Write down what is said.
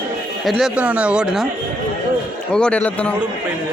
ఎట్లా చెప్తున్నావు అన్న? ఒకటినా? ఒకటి ఎట్లా చెప్తున్నావు?